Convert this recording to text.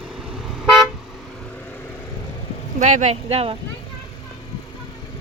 Bye bye, Java.